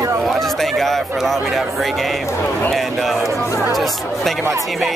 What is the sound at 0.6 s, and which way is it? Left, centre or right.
Speech, centre.